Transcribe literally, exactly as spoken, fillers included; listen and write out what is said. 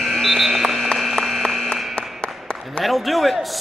And that'll do it.